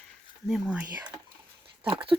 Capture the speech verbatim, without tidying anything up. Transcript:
Немає. Так, тут.